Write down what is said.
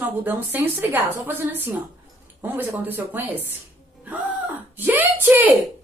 No algodão sem esfregar, só fazendo assim, ó. Vamos ver se aconteceu com esse. Ah, gente!